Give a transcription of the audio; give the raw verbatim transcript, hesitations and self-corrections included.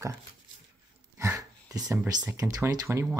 December second, twenty twenty-one.